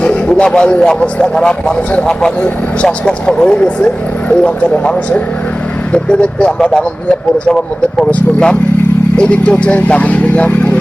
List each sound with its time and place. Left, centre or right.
0.0 s speech: left